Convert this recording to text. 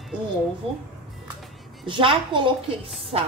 Um ovo. Já coloquei sal.